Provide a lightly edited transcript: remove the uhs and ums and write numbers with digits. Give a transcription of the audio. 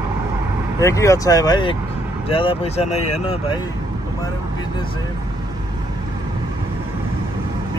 एक ही अच्छा है भाई, एक ज़्यादा पैसा नहीं है ना भाई, तुम्हारे भी बिजनेस है।